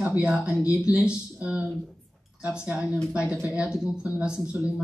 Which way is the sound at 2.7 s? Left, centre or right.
Centre.